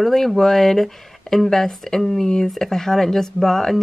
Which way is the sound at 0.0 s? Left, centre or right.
Centre.